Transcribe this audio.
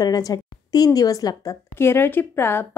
करण्यासाठी 3 दिवस लागतात. केरळची.